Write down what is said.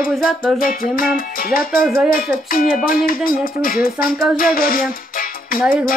Za to, że cię mam, za to, że jesteś przy mnie, bo nigdy nie czuję się sam każdego dnia. Dajesz.